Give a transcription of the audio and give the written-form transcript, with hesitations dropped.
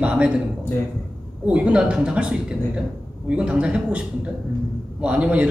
마음에 드는 거. 네. 오, 이건 난 당장 할 수 있겠는데? 오, 이건 당장 해보고 싶은데? 뭐 아니면 예를